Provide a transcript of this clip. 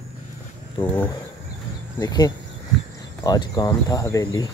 तो देखें आज काम था हवेली।